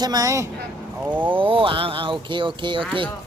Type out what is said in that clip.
ช่ไหม โอ้ เอา โอเค โอเค โอเค.